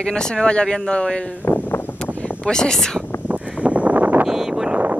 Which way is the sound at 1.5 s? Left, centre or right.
Left.